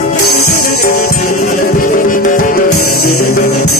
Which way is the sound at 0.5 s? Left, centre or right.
Left.